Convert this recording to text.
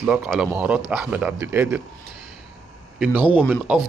على مهارات أحمد عبد القادر ان هو من أفضل.